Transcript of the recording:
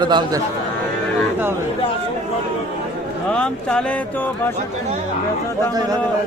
দাম দেখ। দাম চালে তো 62, বেচা দাম হলো।